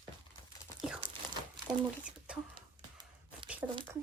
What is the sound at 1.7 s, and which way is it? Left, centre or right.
Speech, centre.